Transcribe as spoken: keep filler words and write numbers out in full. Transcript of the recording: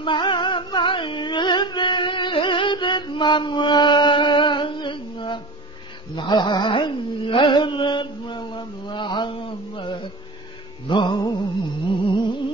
No.